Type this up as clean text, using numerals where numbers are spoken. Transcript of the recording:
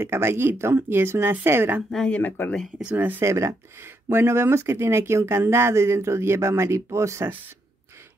Caballito y es una cebra. Ah, ya me acordé, es una cebra. Bueno, vemos que tiene aquí un candado y dentro lleva mariposas.